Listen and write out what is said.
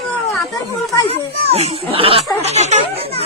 হাতের ফুল পাইছে।